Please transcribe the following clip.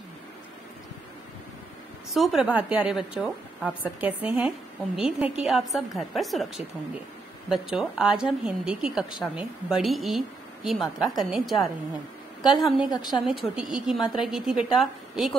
सुप्रभात प्यारे बच्चों, आप सब कैसे हैं? उम्मीद है कि आप सब घर पर सुरक्षित होंगे। बच्चों, आज हम हिंदी की कक्षा में बड़ी ई की मात्रा करने जा रहे हैं। कल हमने कक्षा में छोटी ई की मात्रा की थी बेटा। ए को।